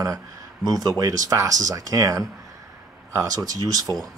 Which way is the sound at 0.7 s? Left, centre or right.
Right.